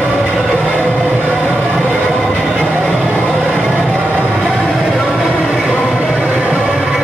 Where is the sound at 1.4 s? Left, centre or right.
Left.